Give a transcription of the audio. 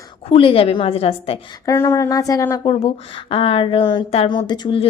খুলে যাবে মাঝ রাস্তায়, কারণ আমরা নাচা গানা করবো আর তার মধ্যে চুল।